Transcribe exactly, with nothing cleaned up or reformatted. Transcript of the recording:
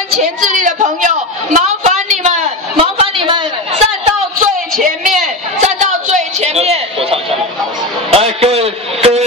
钱自立的朋友，麻烦你们，麻烦你们站到最前面，站到最前面。我唱一下。来，各位各位。